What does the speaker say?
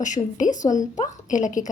ಶುಂಠಿ, ಸ್ವಲ್ಪ ಏಲಕ್ಕಿ.